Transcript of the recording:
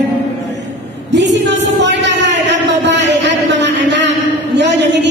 Di sinusuportahan ang babae at mga anak. Yun, yung hindi.